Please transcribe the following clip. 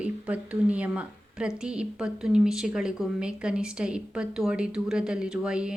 20 ನಿಯಮ. ಪ್ರತಿ 20 ನಿಮಿಷಗಳಿಗೊಮ್ಮೆ ಕನಿಷ್ಠ 20 ಅಡಿ ದೂರದಲ್ಲಿರುವ.